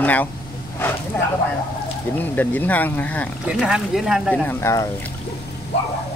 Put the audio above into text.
Nào? Vĩnh Hành. Đình Vĩnh Hanh. Vĩnh Hành đây. Vĩnh Hành.